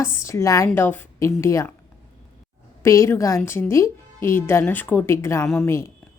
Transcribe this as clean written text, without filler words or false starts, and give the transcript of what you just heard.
Land of India పేరుగాంచింది ఈ ధనుష్కోటి గ్రామమే.